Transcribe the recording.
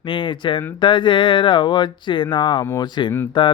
నీ చెంత చేరవచ్చినాము చింత.